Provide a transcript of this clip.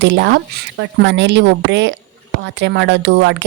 But ಮನೇಲಿ ಒಬ್ಬರೇ ಪಾತ್ರೆ ಮಾಡೋದು, ಅಡುಗೆ.